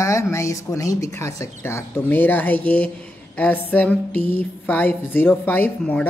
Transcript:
है, मैं इसको नहीं दिखा सकता। तो मेरा है ये SMT505 model.